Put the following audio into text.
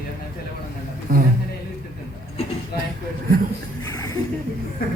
അങ്ങനെ ചില പടങ്ങളുണ്ട്. അങ്ങനെ ഇട്ടിട്ടുണ്ട്.